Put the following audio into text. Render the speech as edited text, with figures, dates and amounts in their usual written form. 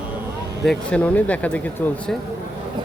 দেখছেন উনি, দেখা দেখি চলছে।